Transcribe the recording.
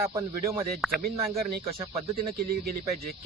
आपण व्हिडिओमध्ये जमीन नांगरणी कशा पद्धतीने केली गेली पाहिजे.